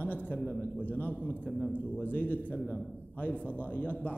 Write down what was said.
أنا تكلمت وجنابكم تكلمتوا وزيد تكلم، هاي الفضائيات بعض.